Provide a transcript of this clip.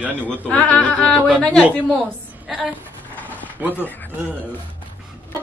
Yani wuotho wuotho wuotho. Wena nyathi mos. Wuotho.